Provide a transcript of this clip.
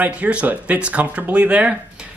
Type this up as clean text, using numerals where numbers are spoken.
Right here so it fits comfortably there.